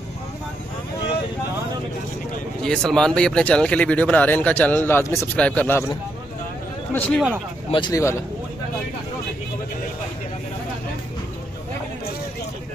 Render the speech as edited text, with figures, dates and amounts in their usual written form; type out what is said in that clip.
ये सलमान भाई अपने चैनल के लिए वीडियो बना रहे हैं, इनका चैनल लाजमी सब्सक्राइब करना आपने। मछली वाला, मछली वाला।